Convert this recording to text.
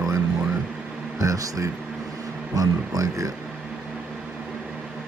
Early in the morning, half asleep, under the blanket.